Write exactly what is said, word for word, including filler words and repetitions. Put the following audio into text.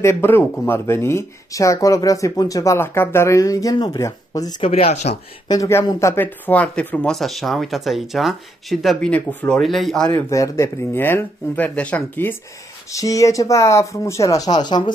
De brâu, cum ar veni, și acolo vreau să-i pun ceva la cap, dar el nu vrea. O zis că vrea așa, pentru că am un tapet foarte frumos așa, uitați aici, și dă bine cu florile, are verde prin el, un verde așa închis și e ceva frumușel așa, și am vrut.